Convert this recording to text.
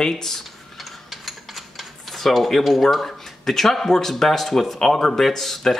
8ths. So it will work. The chuck works best with auger bits that